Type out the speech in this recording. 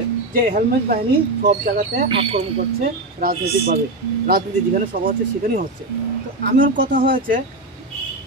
যে হেলমেট বাহিনী সব জায়গাতে আক্রমণ করছে রাজনৈতিকভাবে, রাজনীতি যেখানে সভা হচ্ছে সেখানেই হচ্ছে। তো আমার কথা হয়েছে।